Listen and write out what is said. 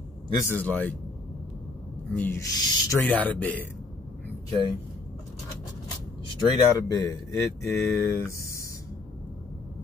This is like me straight out of bed. Okay? Straight out of bed. It is